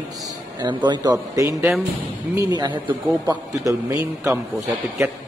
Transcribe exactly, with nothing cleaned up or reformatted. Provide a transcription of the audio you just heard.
And I'm going to obtain them, meaning I have to go back to the main campus. I have to get